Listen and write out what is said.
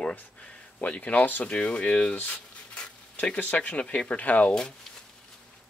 What you can also do is take a section of paper towel.